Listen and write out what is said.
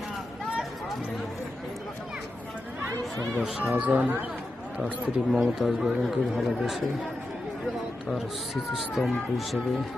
সম্রাট শাহজাহান তার স্ত্রী মমতাজ বেগমকে ভালোবেসে তার স্মৃতিস্তম্ভ হিসেবে।